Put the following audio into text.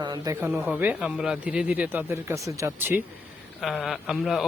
দেখানো হবে। আমরা ধীরে ধীরে তাদের কাছে যাচ্ছি। আমরা।